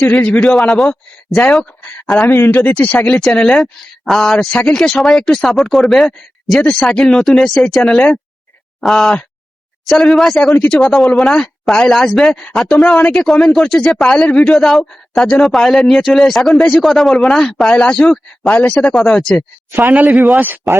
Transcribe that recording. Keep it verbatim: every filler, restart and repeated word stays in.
Reels video বানাবো। যাই হোক, আর আমি ইন্ট্রো দিচ্ছি শাকিলের চ্যানেলে, আর শাকিলকে সবাই একটু সাপোর্ট করবে, যেহেতু শাকিল নতুন এসেছে এই চ্যানেলে। আর চলো ভিউয়ার্স, এখন কিছু কথা বলবো না, পায়েল আসবে। আর তোমরা অনেকে কমেন্ট করছো যে পায়েলের ভিডিও দাও, তার জন্য পায়েলের নিয়ে চলে এসেছি। এখন বেশি কথা বলবো না, পায়েল আসুক, পায়েলের সাথে কথা হচ্ছে। Finally viewers.